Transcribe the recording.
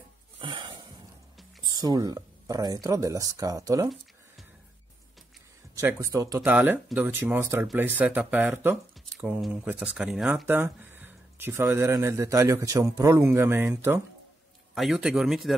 Sul retro della scatola c'è questo totale dove ci mostra il playset aperto con questa scalinata, ci fa vedere nel dettaglio che c'è un prolungamento, aiuta i gormiti.